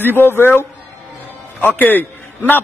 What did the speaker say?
Desenvolveu, ok. Na